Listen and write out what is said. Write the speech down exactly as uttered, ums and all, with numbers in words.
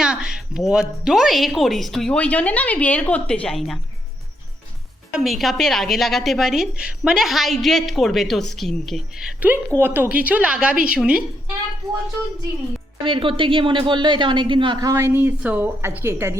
না, বড্ড এ করিস তুই, ওই জন্যে না আমি বের করতে চাই না। মেকআপের আগে লাগাতে পারিস, মানে হাইড্রেট করবে তোর স্কিনকে। তুই কত কিছু লাগাবি শুনি? হ্যাঁ, প্রচুর জিনিস। বের করতে গিয়ে মনে পড়লো এটা অনেকদিন মাখা হয়নি, সো আজকে এটা দিয়ে।